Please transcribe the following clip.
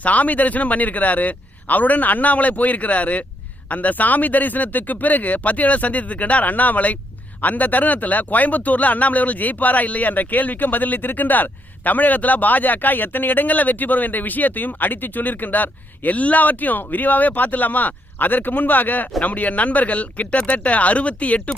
சாமி தரிசனம் பண்ணியிருக்கிறாரு. அவருடன் அண்ணாமலை போயிருக்கிறாரு. அந்த சாமி தரிசனத்துக்கு பிறகு பத்திரிகையாளர் சந்தித்திருக்கின்றார் அண்ணாமலை. அந்த தருணத்தில் கோயம்புத்தூர்ல அண்ணாமலை அவர்கள் ஜெயிப்பாரா இல்லையா என்ற கேள்விக்கும் பதிலளித்திருக்கின்றார். தமிழகத்தில் பாஜக எத்தனை இடங்களில் வெற்றி பெறும் என்ற விஷயத்தையும் அடித்து சொல்லியிருக்கின்றார். எல்லாவற்றையும் விரிவாகவே பார்த்துலாமா? அதற்கு முன்பாக நம்முடைய நண்பர்கள் கிட்டத்தட்ட 68.